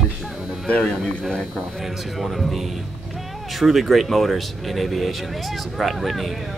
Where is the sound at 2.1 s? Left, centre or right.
Centre.